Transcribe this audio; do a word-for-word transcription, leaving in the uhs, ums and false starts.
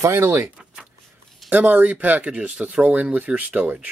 Finally, M R E packages to throw in with your stowage.